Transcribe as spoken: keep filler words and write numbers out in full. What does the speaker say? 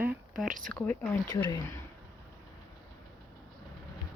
Персиковий авантюрин.